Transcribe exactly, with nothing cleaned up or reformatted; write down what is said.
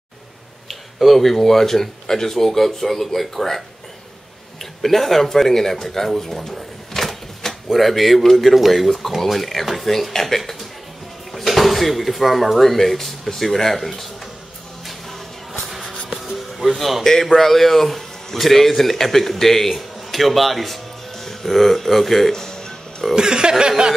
Hello, people watching. I just woke up, so I look like crap. But now that I'm fighting an epic, I was wondering, would I be able to get away with calling everything epic? So let's see if we can find my roommates and see what happens. Where's um? Hey, Braulio. Today is an epic day. Kill bodies. Uh, okay. Uh, apparently